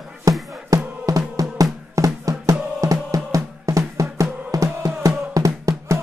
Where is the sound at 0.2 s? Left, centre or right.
Right.